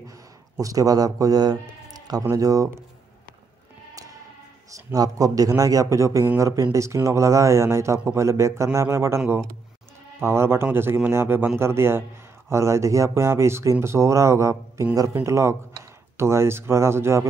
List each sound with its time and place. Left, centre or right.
0.6 s a man's voice: right
4.6 s a man's voice: right
10.2 s speech: right